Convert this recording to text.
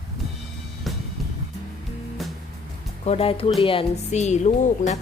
ก็ได้ทุเรียน 4 ลูกนะ